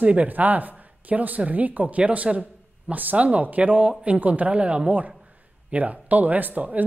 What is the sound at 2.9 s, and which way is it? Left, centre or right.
Speech, right.